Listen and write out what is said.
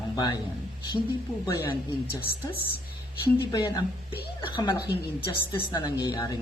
Bayan, hindi po ba yan injustice? Hindi ba yan ang pinakamalaking injustice na nangyayari?